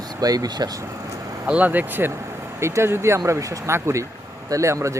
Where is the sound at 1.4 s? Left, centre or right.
Right.